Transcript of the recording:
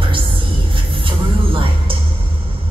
Perceive through light.